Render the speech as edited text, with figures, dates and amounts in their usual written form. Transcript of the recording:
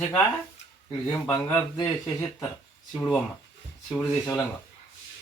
వీడికి ఏం బంగారుది చేసి ఇస్తారు శివుడు బొమ్మ, శివుడిది శివలింగం.